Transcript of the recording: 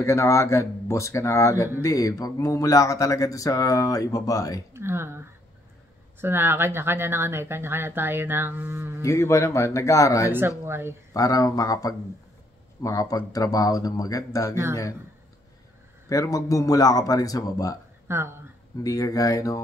Ka na kagad, boss ka na kagad. Hindi eh. Pag mumula ka talaga doon sa ibaba eh. Ah. So, na kanya-kanya ng ano eh, kanya-kanya tayo ng Yung iba naman, nag-aaral ano sa buhay. Para makapagtrabaho ng maganda, ganyan. Pero magmumula ka pa rin sa baba. Hindi kagaya nung